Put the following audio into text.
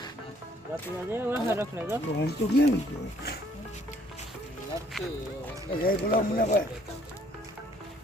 તો હું તો કેમ જય બોલો મુનાભાઈ.